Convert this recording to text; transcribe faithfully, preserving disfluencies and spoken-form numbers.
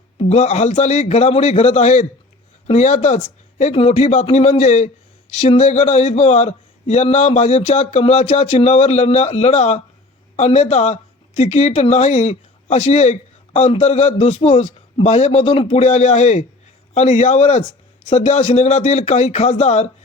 ग हालचाली, घडामोडी घडत आहेत. आणि यातच एक मोठी बातमी म्हणजे शिंदेगट अजित पवार यांना भाजपच्या कमळाच्या चिन्हावर लढण्या लढा, अन्यथा तिकीट नाही, अशी एक अंतर्गत धुसफूस भाजपमधून पुढे आली आहे. आणि यावरच सध्या शिंदेगटातील काही खासदार.